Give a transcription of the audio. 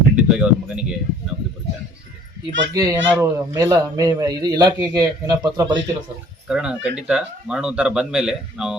ಖಂಡಿತವಾಗಿ ಅವ್ರ ಮಗನಿಗೆ ನೌಕರಿ ಬರೋ ಚಾನ್ಸಸ್ ಇದೆ. ಈ ಬಗ್ಗೆ ಏನಾದ್ರು ಇದು ಇಲಾಖೆಗೆ ಏನಾದ್ರು ಪತ್ರ ಬರೀತೀರಾ ಸರ್? ಕಾರಣ ಖಂಡಿತ ಮರಣೋತ್ತರ ಬಂದ ಮೇಲೆ ನಾವು.